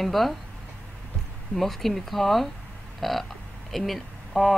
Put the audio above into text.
Remember, most chemical, I mean all.